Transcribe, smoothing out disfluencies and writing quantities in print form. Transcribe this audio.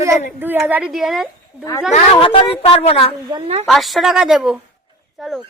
2000ই দিয়ে নে। দুইজন। না, হত দিতে পারবো না। দুইজন না। 500 টাকা দেবো। চলো।